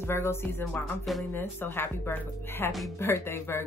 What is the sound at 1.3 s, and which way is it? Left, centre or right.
Speech, left.